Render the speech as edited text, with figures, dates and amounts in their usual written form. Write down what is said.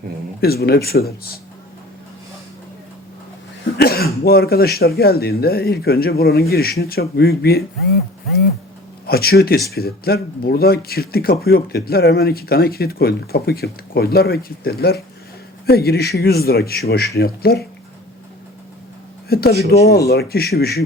Biz bunu hep söyleriz. Bu arkadaşlar geldiğinde ilk önce buranın girişini çok büyük bir açığı tespit ettiler. Burada kilitli kapı yok dediler. Hemen iki tane kilit koydu, kapı kilitli koydular ve kilitlediler. Ve girişi 100 lira kişi başına yaptılar. Ve tabii doğal olarak kişi